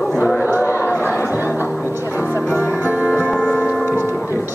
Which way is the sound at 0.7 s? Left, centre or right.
Left.